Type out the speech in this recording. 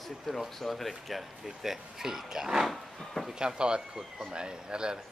Sitter också och dricker lite fika. Du kan ta ett kort på mig eller.